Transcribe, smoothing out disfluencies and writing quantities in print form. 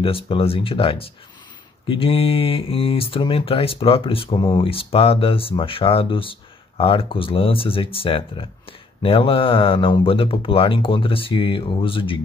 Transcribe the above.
Pelas entidades. E de instrumentais próprios, como espadas, machados, arcos, lanças, etc. Nela, na Umbanda popular, encontra-se o uso de